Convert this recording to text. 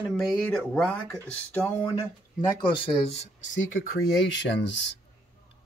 Made rock stone necklaces, Sika Creations.